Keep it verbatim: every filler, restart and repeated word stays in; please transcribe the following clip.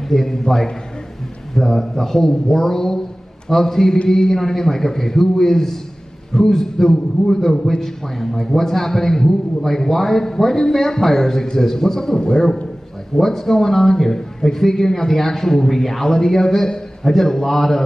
In like the the whole world of T V D, you know what I mean? Like, okay, who is, who's the, who are the witch clan? Like, what's happening? Who, like, why, why do vampires exist? What's up with werewolves? Like, what's going on here? Like, figuring out the actual reality of it. I did a lot of